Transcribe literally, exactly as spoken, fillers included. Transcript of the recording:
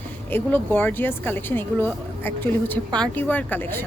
এগুলো gorgeous collection, এগুলো actually হচ্ছে party wear collection.